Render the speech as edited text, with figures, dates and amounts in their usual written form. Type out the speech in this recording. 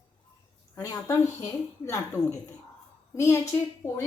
आणि आता मी हे लाटून घेते. मी याची पोळी.